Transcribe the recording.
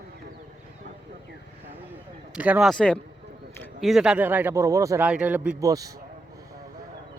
এখানেও আছে। ই যেটা দেখা, এটা বড় বড় সেরা, এটা হলো বিগ বস।